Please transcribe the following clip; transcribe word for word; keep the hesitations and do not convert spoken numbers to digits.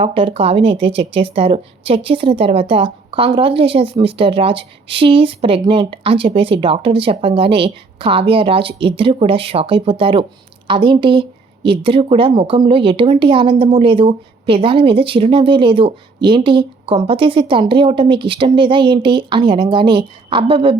Doctor కావ్యనైతే check చేస్తారు. Check చేసిన తర్వాత "Congratulations, Mister Raj, she is pregnant" అని చెప్పేసి డాక్టర్ చెప్పంగానే కావ్య, రాజ్ ఇద్దరు కూడా షాక్ అయిపోతారు. అదేంటి, ఇద్దరు కూడా ముఖంలో ఎటువంటి ఆనందము లేదు, పెదాల మీద చిరునవ్వే లేదు, ఏంటి కొంపతీసి తండ్రి అవటం మీకు ఇష్టం లేదా ఏంటి అని అనగానే అబ్బబ్బ.